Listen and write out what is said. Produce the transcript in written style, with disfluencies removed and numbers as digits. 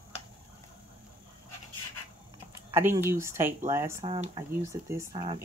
I didn't use tape last time. I used it this time.